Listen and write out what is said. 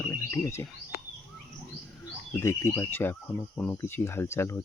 না, ঠিক আছে? তো দেখতেই পাচ্ছ এখনও কোনো কিছুই হালচাল।